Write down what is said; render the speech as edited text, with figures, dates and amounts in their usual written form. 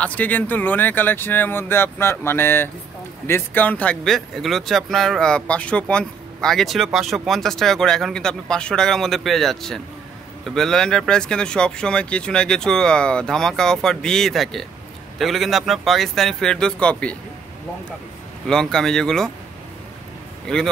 আজকে কিন্তু লোনের কালেকশনের মধ্যে আপনার মানে ডিসকাউন্ট থাকবে। এগুলো হচ্ছে আপনার আগে ছিল 550 টাকা করে, এখন কিন্তু আপনি 500 টাকার মধ্যে পেয়ে যাচ্ছেন। তো বেল্লাল এন্টারপ্রাইজ কিন্তু সবসময় কিছু না কিছু ধামাকা অফার দিয়েই থাকে। তো এগুলো কিন্তু আপনার পাকিস্তানি ফেরদৌস কপি লং কামিজ, এগুলো কিন্তু।